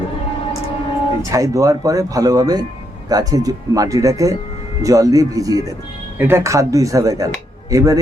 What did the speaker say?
এই ছাই দেওয়ার পরে ভালোভাবে গাছের মাটিটাকে জল দিয়ে ভিজিয়ে দেবে। এটা খাদ্য হিসাবে গেল। এবারে।